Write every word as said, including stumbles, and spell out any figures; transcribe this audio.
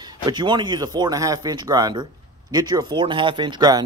But you want to use a four and a half inch grinder. Get you a four and a half inch grinder.